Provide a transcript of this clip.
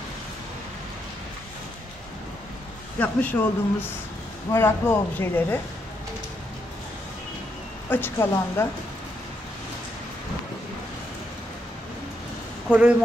Yapmış olduğumuz varaklı objeleri açık alanda koruma.